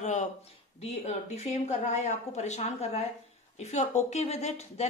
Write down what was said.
Defame कर रहा है, आपको परेशान कर रहा है, if you are okay with it then।